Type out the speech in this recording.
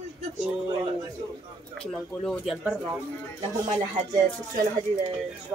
و كيما نقولوا ديال برا. لا هما لا هاد، surtout أنا هاد.